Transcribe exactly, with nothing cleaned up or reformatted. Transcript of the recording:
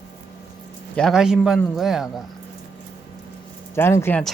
야가 힘 받는 거야, 야가. 나는 그냥.